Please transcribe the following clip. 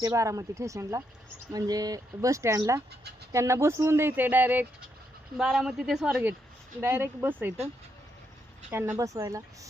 ते बारामती स्टेशनला म्हणजे बस स्टँडला त्यांना बसवून द्यायचं आहे. डायरेक्ट बारामती ते स्वारगेट डायरेक्ट बस आहे इथं त्यांना बसवायला.